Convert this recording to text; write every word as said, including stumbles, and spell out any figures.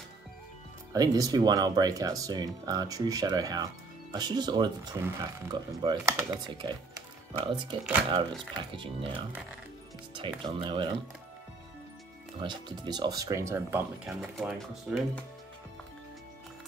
I think this will be one I'll break out soon. Uh, True Shadow Howl. I should just order the twin pack and got them both, but that's okay. All right, let's get that out of its packaging now. It's taped on there, well done. I might have to do this off screen so I don't bump the camera flying across the room.